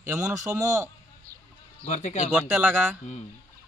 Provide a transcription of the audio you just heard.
এমন সময় ঘর থেকে গর্তে লাগা।